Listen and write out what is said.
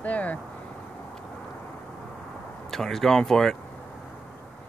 There. Tony's going for it.